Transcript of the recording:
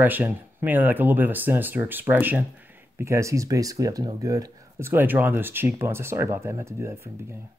Mainly like a little bit of a sinister expression because he's basically up to no good. Let's go ahead and draw on those cheekbones. Sorry about that. I meant to do that from the beginning.